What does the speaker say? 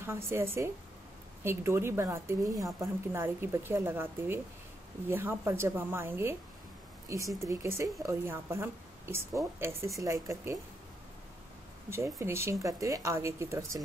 यहाँ से ऐसे एक डोरी बनाते हुए यहाँ पर हम किनारे की बखिया लगाते हुए यहाँ पर जब हम आएंगे इसी तरीके से, और यहाँ पर हम इसको ऐसे सिलाई करके जो है फिनिशिंग करते हुए आगे की तरफ चले।